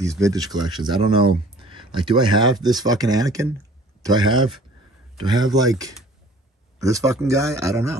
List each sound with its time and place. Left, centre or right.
0.0 s speech: centre